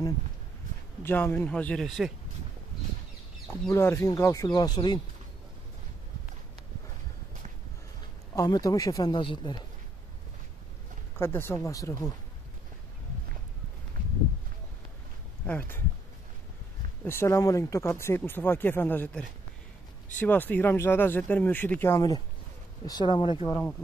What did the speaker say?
Caminin haziresi. Kutbul Arifin Gavsul Vasılin Ahmet Amış Efendi Hazretleri. Kaddesallahu sırruhu. Evet. Esselamu Aleyküm Tokatlı Seyyid Mustafa Haki Efendi Hazretleri. Sivaslı İhramcızade Hazretleri Mürşidi Kamili. Esselamu Aleyküm ve Rahmetullah.